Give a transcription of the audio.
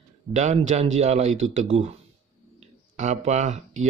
Dan janji Allah itu teguh. Apa